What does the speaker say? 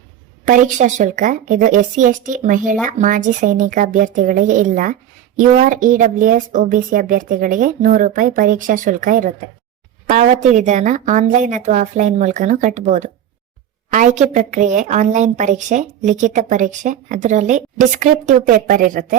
ಪರೀಕ್ಷಾ ಶುಲ್ಕ ಇದು ಎಸ್ಸಿ, ಎಸ್ಟಿ, ಮಹಿಳಾ, ಮಾಜಿ ಸೈನಿಕ ಅಭ್ಯರ್ಥಿಗಳಿಗೆ ಇಲ್ಲ. UR, EWS, OBC ಅಭ್ಯರ್ಥಿಗಳಿಗೆ 100 ರೂಪಾಯಿ ಪರೀಕ್ಷಾ ಶುಲ್ಕ ಇರುತ್ತೆ. ಪಾವತಿ ವಿಧಾನ ಆನ್ಲೈನ್ ಅಥವಾ ಆಫ್ಲೈನ್ ಮೂಲಕನೂ ಕಟ್ಬೋದು. ಆಯ್ಕೆ ಪ್ರಕ್ರಿಯೆ ಆನ್ಲೈನ್ ಪರೀಕ್ಷೆ, ಲಿಖಿತ ಪರೀಕ್ಷೆ, ಅದರಲ್ಲಿ ಡಿಸ್ಕ್ರಿಪ್ಟಿವ್ ಪೇಪರ್ ಇರುತ್ತೆ.